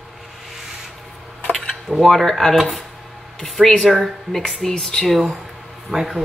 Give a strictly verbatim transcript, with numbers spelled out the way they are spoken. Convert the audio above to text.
The water out of the freezer, mix these two, microwave.